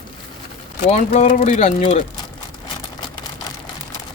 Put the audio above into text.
Cornflour പൊടി ഒരു 500.